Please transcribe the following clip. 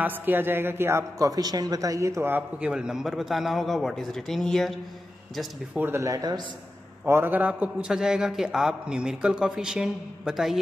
Ask किया जाएगा कि आप कोफिशिएंट बताइए, तो आपको केवल नंबर बताना होगा, what is written here just before the letters. और अगर आपको पूछा जाएगा कि आप न्यूमेरिकल कोफिशिएंट बताइए।